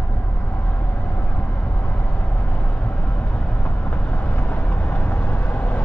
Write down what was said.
(no speech)